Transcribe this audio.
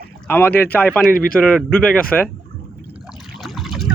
আমাদের চাই পানির ভিতরে ডুবে গেছে।